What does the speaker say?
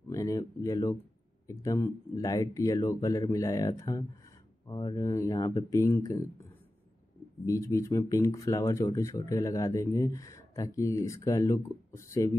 मैंने येलो, एकदम light yellow colour मिलाया था। और यहाँ पे पिंक, बीच बीच में पिंक फ्लावर छोटे छोटे लगा देंगे ताकि इसका लुक उससे भी।